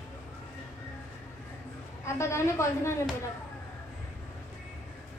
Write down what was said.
आप बताओ ना कौन सा गाना बोला?